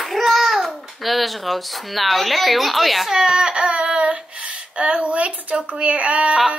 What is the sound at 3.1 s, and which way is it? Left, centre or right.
Child singing, centre.